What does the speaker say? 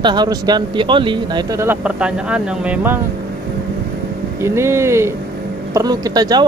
Kita harus ganti oli? Nah, itu adalah pertanyaan yang memang ini perlu kita jawab.